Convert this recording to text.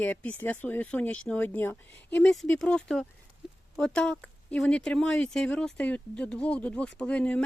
Після сонячного дня. І ми собі просто отак, і вони тримаються і виростають до 2, до 2,5.